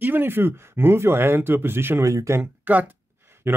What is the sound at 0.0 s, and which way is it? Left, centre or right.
Speech, right.